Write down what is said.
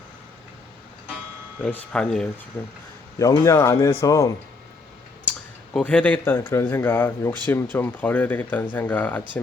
10시 반이에요, 지금. 역량 안에서 꼭 해야 되겠다는 그런 생각, 욕심 좀 버려야 되겠다는 생각, 아침.